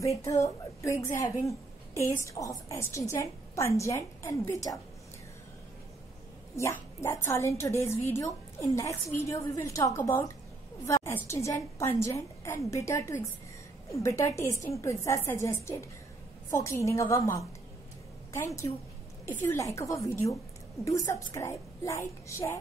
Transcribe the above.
With twigs having taste of astringent, pungent and bitter. Yeah, that's all in today's video. In next video, we will talk about astringent, pungent and bitter twigs, bitter tasting twigs are suggested for cleaning our mouth. Thank you. If you like our video, do subscribe, like, share.